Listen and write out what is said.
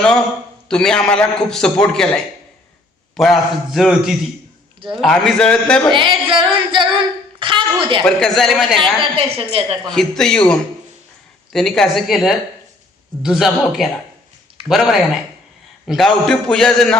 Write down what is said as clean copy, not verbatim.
तुम्ही आम्हाला खूप सपोर्ट केलाय, पण असं जळती ती. जळून? आम्ही जळत नाही बरं. ए, जळून जळून खाक होऊ द्या. पण कसं झालं माहिती आहे का? टेन्शन घ्यायचा कोणाला. इथं येऊन त्यांनी कसं केलं, दुजाभाव केला, बरोबर आहे का नाही? गावठी पूजाचं नाव.